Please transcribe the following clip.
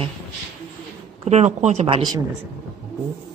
그래놓고 이제 말리시면 되세요.